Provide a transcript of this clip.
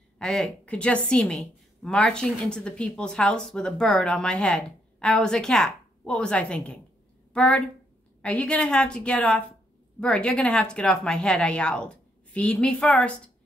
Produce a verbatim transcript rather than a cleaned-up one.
I could just see me marching into the people's house with a bird on my head. I was a cat. What was I thinking? Bird, are you going to have to get off? Bird, you're going to have to get off my head, I yowled. Feed me first.